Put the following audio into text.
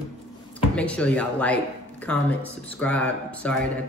Make sure y'all like, comment, subscribe. Sorry that